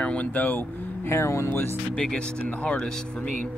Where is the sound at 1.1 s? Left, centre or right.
Left.